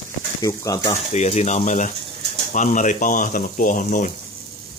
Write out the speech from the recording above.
Tiukkaan tahtiin ja siinä on meillä pannari pamahtanut tuohon noin.